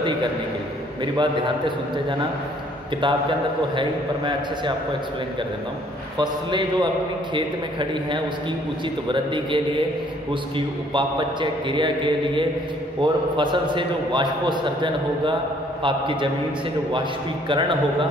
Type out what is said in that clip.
करने के लिए। मेरी बात ध्यान से सुनते जाना, किताब के अंदर तो है ही, पर मैं अच्छे से आपको एक्सप्लेन कर देता हूँ। फसलें जो अपनी खेत में खड़ी हैं उसकी उचित वृद्धि के लिए, उसकी उपापचय क्रिया के लिए, और फसल से जो वाष्पोत्सर्जन होगा, आपकी ज़मीन से जो वाष्पीकरण होगा।